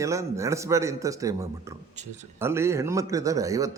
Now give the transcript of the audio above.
ಎಲ್ಲ ನಡೆಸಬೇಡಿ ಅಂತ ಸ್ಟೇ ಮಾಡಿಬಿಟ್ರು. ಅಲ್ಲಿ ಹೆಣ್ಮಕ್ಳಿದ್ದಾರೆ 50.